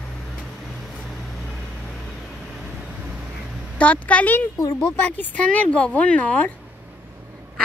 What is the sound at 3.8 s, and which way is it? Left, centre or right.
Speech, centre.